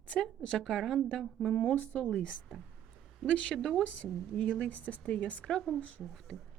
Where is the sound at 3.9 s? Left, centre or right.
Left.